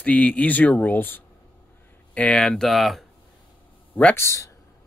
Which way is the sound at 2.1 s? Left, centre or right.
Centre.